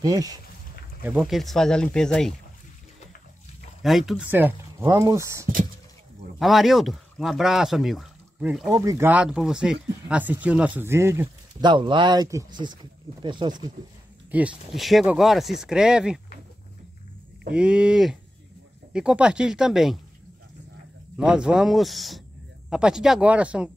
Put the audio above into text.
Peixe. É bom que eles fazem a limpeza aí. E aí tudo certo. Vamos. Amarildo, um abraço, amigo. Obrigado por você assistir o nosso vídeo. Dá o like. Pessoas que chegam agora, se inscreve. E compartilhe também. Nós vamos, a partir de agora, são